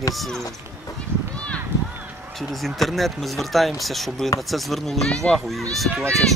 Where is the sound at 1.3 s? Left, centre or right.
Centre.